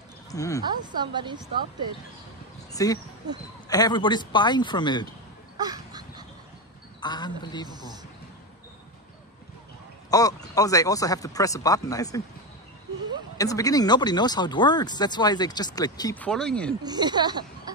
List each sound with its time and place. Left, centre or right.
0.3 s speech: centre
0.7 s a woman's voice: centre
2.7 s speech: centre
5.6 s a sound: centre
7.0 s speech: centre
7.6 s a woman's voice: centre
10.1 s speech: centre
13.4 s speech: centre
16.8 s speech: centre